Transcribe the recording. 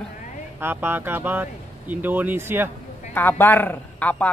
Apa kabar Indonesia? Kabar, apa.